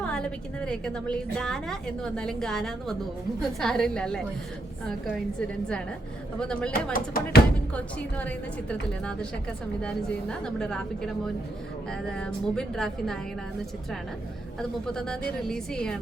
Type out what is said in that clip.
ആലപിക്കുന്നവരെയൊക്കെ നമ്മൾ ഈ ഡാന എന്ന് വന്നാലും ഗാന എന്ന് വന്നു പോകും, സാരമില്ല അല്ലേ? കോയിൻസിഡൻസ് ആണ്. അപ്പോൾ നമ്മളുടെ Once Upon a Time in Kochi എന്ന് പറയുന്ന ചിത്രത്തിൽ നാദിർഷക്ക സംവിധാനം ചെയ്യുന്ന നമ്മുടെ റാഫിക്കയുടെ മോൻ മുബിൻ റാഫി നായകനാകുന്ന ചിത്രമാണ്. അത് 31-ാം തീയതി റിലീസ് ചെയ്യുകയാണ്.